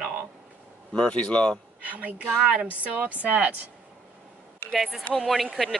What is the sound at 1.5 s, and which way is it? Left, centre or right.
Speech, right.